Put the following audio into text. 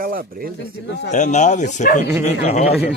Calabresa. É nada, isso aqui é pimenta rosa.